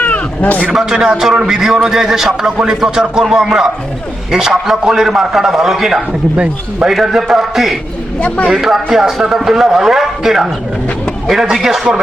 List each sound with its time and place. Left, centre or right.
0.0 s a sound: left
0.7 s a man's voice: centre
6.3 s speech: right
6.8 s a man's voice: centre